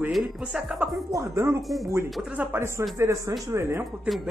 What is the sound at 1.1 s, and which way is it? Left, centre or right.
Speech, right.